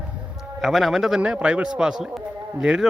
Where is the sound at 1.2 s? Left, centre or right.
Centre.